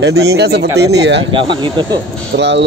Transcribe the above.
Yang diinginkan seperti ini ya. Gawang itu. Terlalu.